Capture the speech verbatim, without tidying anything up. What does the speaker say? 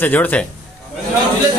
से जोर से।